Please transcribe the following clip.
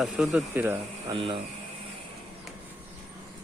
शोधत फिरा अन्न.